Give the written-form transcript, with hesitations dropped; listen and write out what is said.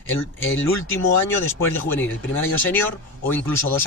El último año después de juvenil, el primer año senior o incluso 2